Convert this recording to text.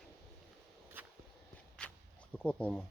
Спекотно йому.